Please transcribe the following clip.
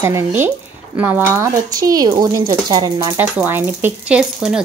అండి. మా వారు వచ్చి ఊరి నుంచి వచ్చారనమాట. సో ఆయన్ని పిక్ చేసుకుని.